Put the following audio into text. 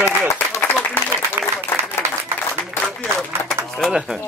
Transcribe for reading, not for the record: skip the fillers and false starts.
Αυτό ακριβώς που είπατε πριν. Δημοκρατία έχουμε. Έλα.